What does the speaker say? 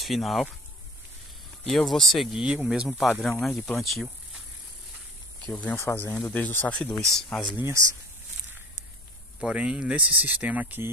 Final. E eu vou seguir o mesmo padrão, né, de plantio que eu venho fazendo desde o SAF 2, as linhas. Porém, nesse sistema aqui.